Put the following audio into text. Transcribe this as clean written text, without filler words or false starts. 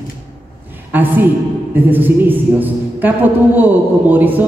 Así, desde sus inicios, Capo tuvo como horizonte